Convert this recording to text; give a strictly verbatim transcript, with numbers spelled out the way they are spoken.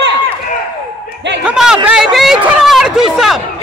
Come on, baby. Turn around and do something.